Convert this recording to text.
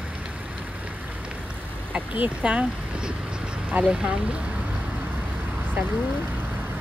Aquí está Alejandro. Saludos.